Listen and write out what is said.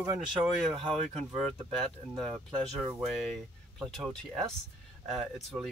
We're going to show you how you convert the bed in the Pleasure-Way Plateau TS. It's really